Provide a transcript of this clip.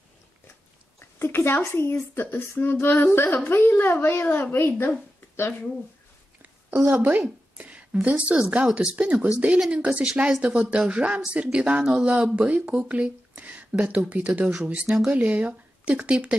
Tikriausiai jis sunaudojo labai labai labai daug dažų. Labai. Visus gautus pinigus dailininkas išleisdavo dažams ir gyveno labai kukliai. Bet taupyti dažų jis negalėjo, tik taip.